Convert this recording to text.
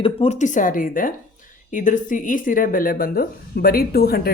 ಇದು ಪೂರ್ತಿ ಸ್ಯಾರಿ ಇದೆ. ಈ ಸೀರೆ ಬೆಲೆ ಬಂದು ಬರೀ 200.